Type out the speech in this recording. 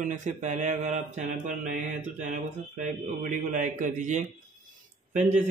करने से पहले अगर आप चैनल पर नए हैं तो चैनल को सब्सक्राइब और वीडियो को लाइक कर दीजिए। फ्रेंड्स, जैसे।